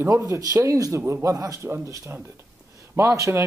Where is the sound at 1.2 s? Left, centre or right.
Right.